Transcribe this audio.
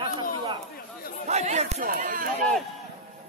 Daj, Piorcio!